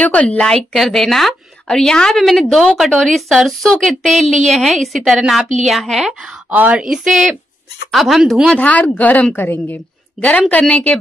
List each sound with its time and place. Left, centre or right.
0.0 s speech: left
0.6 s a woman's voice: centre
3.7 s speech: centre
4.1 s a woman's voice: centre
6.5 s a woman's voice: right
6.8 s speech: centre
8.5 s a woman's voice: left
10.7 s speech: left